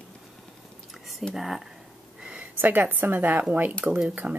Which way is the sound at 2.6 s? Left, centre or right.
Right.